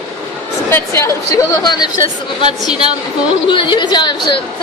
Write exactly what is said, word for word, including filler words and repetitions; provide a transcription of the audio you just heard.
Specjal przygotowany przez Marcina, bo w ogóle nie wiedziałem, że